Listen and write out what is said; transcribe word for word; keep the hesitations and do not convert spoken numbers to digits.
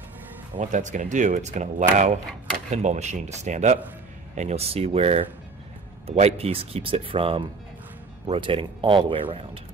And what that's gonna do, it's gonna allow our pinball machine to stand up, and you'll see where the white piece keeps it from rotating all the way around.